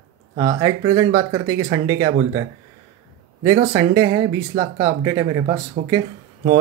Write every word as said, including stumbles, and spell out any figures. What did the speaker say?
At present बात करते हैं कि संडे क्या बोलता है। देखो संडे है, बीस लाख का अपडेट है मेरे पास, ओके। और।